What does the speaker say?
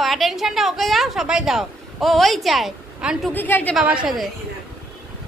অ্যাটেনশনটা ওকে দাও, সবাই দাও। ও ওই চায়। আর টুকি খেলছে বাবার সাথে।